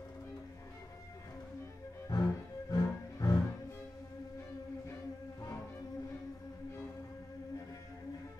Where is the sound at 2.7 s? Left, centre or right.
Left.